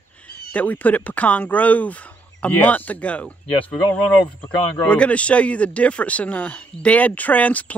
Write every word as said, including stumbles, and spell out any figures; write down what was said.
that we put at Pecan Grove a Yes. month ago. Yes, we're gonna run over to Pecan Grove. We're gonna show you the difference in a dead transplant.